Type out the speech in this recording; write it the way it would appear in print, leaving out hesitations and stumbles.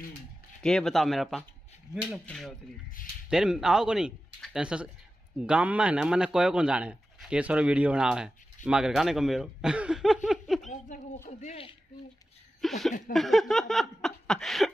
के बताओ मेरा पा? तेरे आओ को नहीं गांव में है ना, मैंने कोई कौन जाने के छोरो वीडियो बनाओ है मागर गाने को मेरो। वो कर दे तू।